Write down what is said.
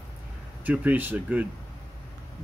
Two pieces of good